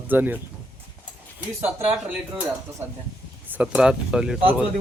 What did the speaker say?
जणेल? ही 17-18 litre आता सध्या. 17-18 litre.